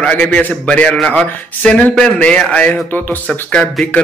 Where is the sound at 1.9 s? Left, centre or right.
Centre.